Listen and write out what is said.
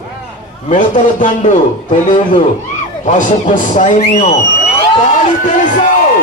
మిడతల దండు తెలీదు, పసుపు సైన్యం కానీ తెలుసు.